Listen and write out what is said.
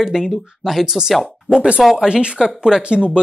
Perdendo na rede social. Bom, pessoal, a gente fica por aqui no